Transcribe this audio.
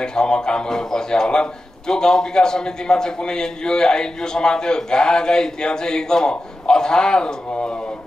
ठाउँमा काम गरेर बस्या होला। त्यो गाउँ विकास समितिमा चाहिँ कुनै एनजिओ आइएनजिओ समात्यो गाई त्यहाँ चाहिँ एकदम अथाह।